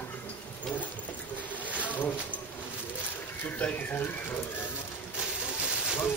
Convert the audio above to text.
Toutes tailles confondues.